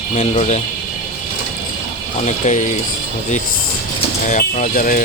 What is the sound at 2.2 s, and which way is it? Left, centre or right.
Speech, left.